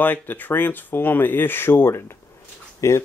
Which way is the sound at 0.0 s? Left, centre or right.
Left.